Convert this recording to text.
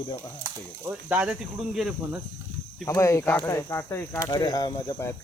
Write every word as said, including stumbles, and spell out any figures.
उद्या हा, ठीक आहे. ओय, दादा तिकडून गेले फणस. हा बाई, काटा आहे, काटा आहे, काटा आहे. अरे हा, माझ्या पायात.